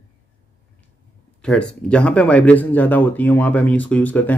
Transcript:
Threads, जहाँ पे vibration ज़्यादा होती है वहाँ पे हम इसको यूज़ करते हैं।